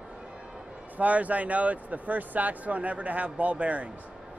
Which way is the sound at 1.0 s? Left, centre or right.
Right.